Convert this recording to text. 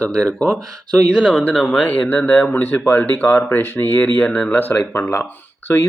வந்து இருக்கும். ஸோ இதில் வந்து நம்ம எந்தெந்த municipality, corporation, area என்னென்னலாம் செலக்ட் பண்ணலாம். ஸோ.